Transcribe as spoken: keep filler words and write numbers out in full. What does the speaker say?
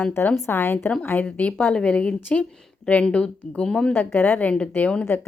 అనంతరం సాయంత్రం ఐదు దీపాలు వెలిగించి రెండు గుమ్మం దగ్గర, రెండు దేవుని దగ్గర.